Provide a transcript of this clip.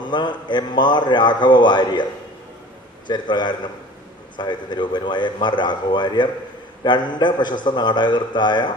ഒന്ന് MR Raghava Warrier, ചരിത്രകാരനും സാഹിത്യ നിരൂപകനുമായ MR Raghava Warrier. രണ്ട്, പ്രശസ്ത നാടകകൃത്തായ